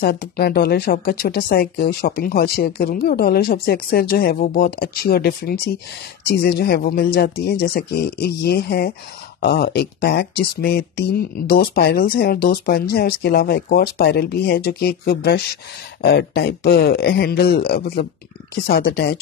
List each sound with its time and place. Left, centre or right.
0.0 s speech: left